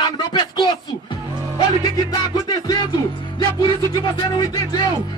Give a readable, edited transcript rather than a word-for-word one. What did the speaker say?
No meu pescoço. Olha o que que tá acontecendo. E é por isso que você não entendeu.